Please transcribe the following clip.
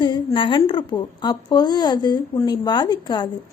நகன்று போ. அப்போது அது உன்னை பாதிக்காது.